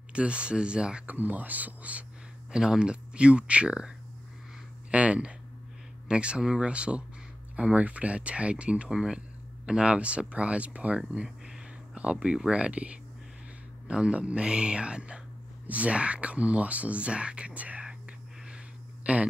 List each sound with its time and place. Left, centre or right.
0.1 s speech: right
1.0 s speech: right
2.5 s speech: centre
4.9 s speech: right
8.9 s speech: centre
9.7 s speech: centre
11.0 s a sound: centre
12.0 s speech: right
19.1 s speech: right